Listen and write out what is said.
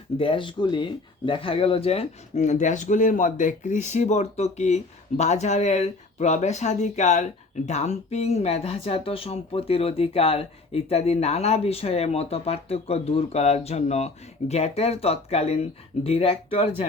দেশগুলি দেখা গেল যে দেশগুলির মধ্যে কৃষি ভর্তুকি, বাজারের প্রবেশাধিকার, ডাম্পিং, মেধাজাত সম্পত্তির অধিকার ইত্যাদি নানা বিষয়ে মতপার্থক্য দূর করার জন্য গ্যাটের তৎকালীন ডিরেক্টর।